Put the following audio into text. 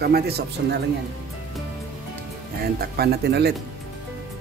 Kamatis, optional lang yan. Ayan, takpan natin ulit.